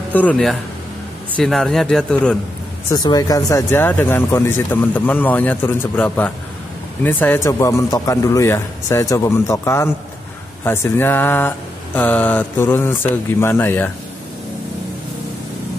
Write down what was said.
Turun ya, sinarnya dia turun. Sesuaikan saja dengan kondisi teman-teman, maunya turun seberapa. Ini saya coba mentokkan dulu ya. Saya coba mentokkan, hasilnya turun segimana ya.